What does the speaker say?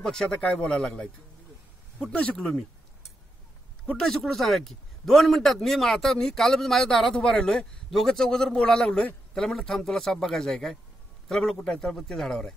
पक्षी आता काय बोलायला लागलाय तू? कुठनं शिकलो मी, कुठनं शिकलो सांगा की. 2 मिनिटात मी आता मी काल माझ्या दारात उभा राहिलोय, दोघं चौघं जर बोलायला लागलोय, त्याला म्हटलं थांब, तुला साप बघायचा आहे काय? त्याला म्हटलं कुठं आहे? त्याला ते झाडावर आहे.